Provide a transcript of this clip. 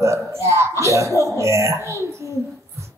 That. Yeah. Yeah.